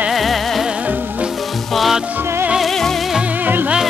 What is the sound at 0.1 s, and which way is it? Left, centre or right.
Music, centre.